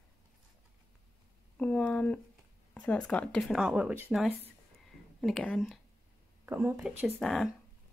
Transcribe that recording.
One, so that's got different artwork, which is nice. And again, got more pictures there.